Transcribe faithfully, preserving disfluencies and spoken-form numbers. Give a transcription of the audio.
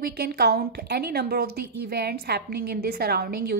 We can count any number of the events happening in the surrounding.